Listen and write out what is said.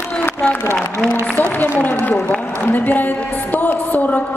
Программу Софья Муравьева набирает 140.